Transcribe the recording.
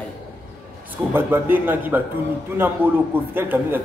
Siko bato babengaki, batuni tuna Mboloko Vital Kamerhe.